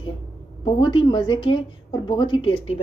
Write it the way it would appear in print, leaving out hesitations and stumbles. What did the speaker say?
बहुत ही मज़े के और बहुत ही टेस्टी।